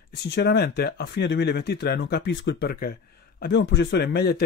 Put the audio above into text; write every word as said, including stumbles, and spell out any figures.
E sinceramente a fine duemilaventitré non capisco il perché. Abbiamo un processore MediaTek.